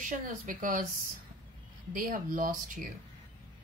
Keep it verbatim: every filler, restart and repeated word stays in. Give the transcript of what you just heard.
Is because they have lost you.